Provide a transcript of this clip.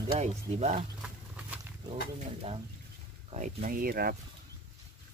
Guys, di ba? So, ganyan lang. Kahit mahirap.